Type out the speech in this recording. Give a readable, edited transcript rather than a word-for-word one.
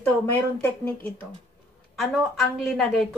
Ito, mayroon technique ito. Ano ang linagay ko?